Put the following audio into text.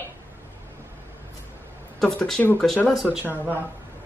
טוב, תקשיבו, קשה לעשות שעווה.